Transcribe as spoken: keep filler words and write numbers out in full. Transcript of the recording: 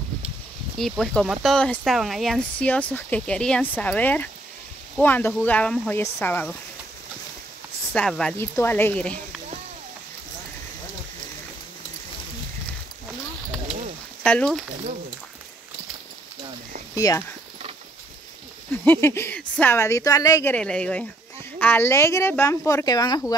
Y pues como todos estaban ahí ansiosos que querían saber cuándo jugábamos, hoy es sábado. Sabadito alegre. Salud. Salud. Ya. Sabadito alegre, le digo yo. Alegres van porque van a jugar.